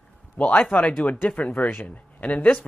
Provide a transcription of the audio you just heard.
Well, I thought I'd do a different version, and in this